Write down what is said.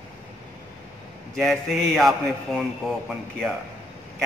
जैसे ही आपने फ़ोन को ओपन किया।